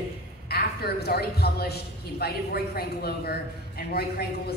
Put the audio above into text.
After it was already published, he invited Roy Krenkel over, and Roy Krenkel was